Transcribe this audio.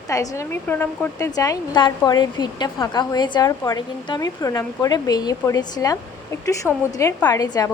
তাই জন্য আমি প্রণাম করতে যাইনি। তারপরে ভিড়টা ফাঁকা হয়ে যাওয়ার পরে কিন্তু আমি প্রণাম করে বেরিয়ে পড়েছিলাম একটু সমুদ্রের পাড়ে যাব।